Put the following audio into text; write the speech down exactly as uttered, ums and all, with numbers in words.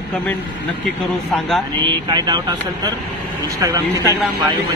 Comment नक्की करून सांगा. आणि काय डाऊट असेल तर इंस्टाग्राम इंस्टाग्राम.